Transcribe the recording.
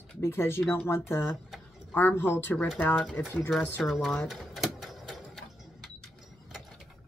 because you don't want the armhole to rip out if you dress her a lot.